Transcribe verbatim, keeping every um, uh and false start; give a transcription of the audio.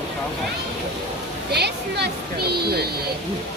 This must be.